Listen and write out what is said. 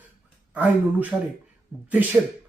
আইন অনুসারে দেশের।